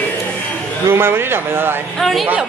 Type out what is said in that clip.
รู้ไหมว่านี่เดี๋ยวเป็นอะไร เอานี่เดี๋ยว